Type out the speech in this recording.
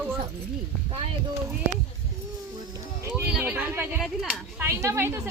काय गं ओवी? मोबाईल पाहिजे का तिला?